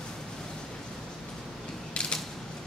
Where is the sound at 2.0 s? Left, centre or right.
Centre.